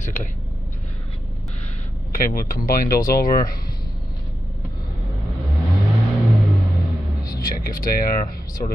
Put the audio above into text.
Basically. Okay, we'll combine those over. Let's check if they are sort